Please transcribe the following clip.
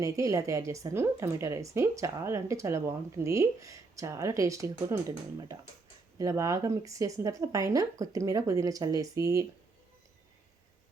నేనైతే ఇలా తయారు చేస్తాను టమాటా రైస్ని. చాలా అంటే చాలా బాగుంటుంది, చాలా టేస్టీగా కూడా ఉంటుంది అనమాట. ఇలా బాగా మిక్స్ చేసిన తర్వాత పైన కొత్తిమీర పుదీనా చల్లేసి.